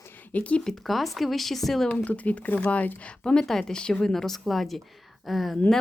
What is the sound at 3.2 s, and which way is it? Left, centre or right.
Speech, centre.